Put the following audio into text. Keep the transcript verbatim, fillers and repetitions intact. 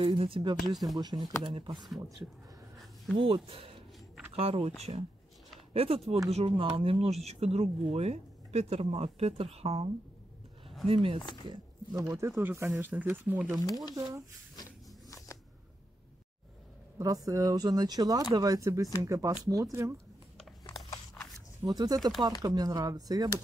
И на тебя в жизни больше никогда не посмотрит. Вот, короче, этот вот журнал немножечко другой. Петер, Петер Хан, немецкий. Ну вот, это уже, конечно, здесь мода-мода. Раз я уже начала, давайте быстренько посмотрим. Вот, вот эта парка мне нравится. Я бы